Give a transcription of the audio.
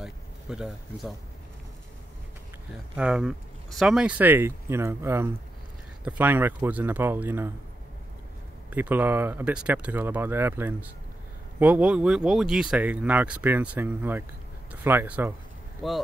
Like Buddha himself. Yeah. Some may say, the flying records in Nepal, people are a bit skeptical about the airplanes. What would you say now experiencing like the flight itself? Well,